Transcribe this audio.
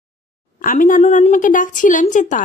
আমি নানু নানিমাকে ডাকছিলাম যে।